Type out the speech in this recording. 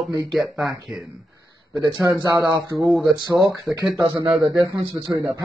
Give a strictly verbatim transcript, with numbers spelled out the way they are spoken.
Me get back in. But it turns out after all the talk, the kid doesn't know the difference between a